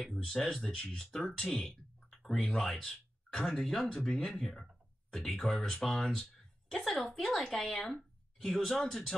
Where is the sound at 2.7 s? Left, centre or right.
Centre.